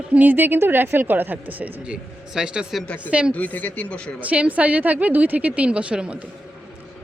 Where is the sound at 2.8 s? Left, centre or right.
Left.